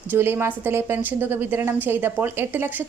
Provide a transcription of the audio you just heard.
July മാസത്തിലെ pension തുക വിതരണം ചെയ്തപ്പോൾ 8 ലക്ഷത്തോളം.